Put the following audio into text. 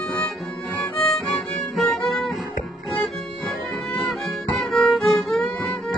(no speech)